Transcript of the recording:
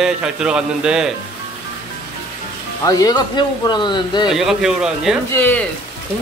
잘 들어갔는데. 아, 얘가 폐호흡을 하는데. 아, 얘가 폐호흡을 하냐? 공지에.